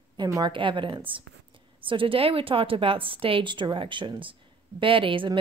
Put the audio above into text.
And mark evidence. So today we talked about stage directions. Betty's, a